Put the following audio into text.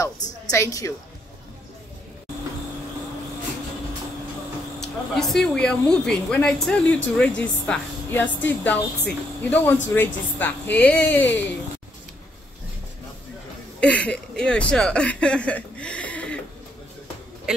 Thank you. You see, we are moving. When I tell you to register, you are still doubting. You don't want to register. Hey. Yeah, sure.